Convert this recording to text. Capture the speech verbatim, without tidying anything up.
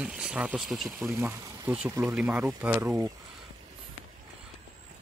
seratus tujuh puluh lima, tujuh puluh lima ru baru.